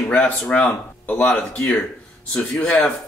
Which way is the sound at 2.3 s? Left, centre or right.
Centre.